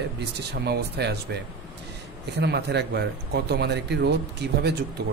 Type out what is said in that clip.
ব্রিজটি সাম্যাবস্থায় আসবে। এখানে মাথায় রাখবার কত মানের একটি রোধ কিভাবে যুক্ত।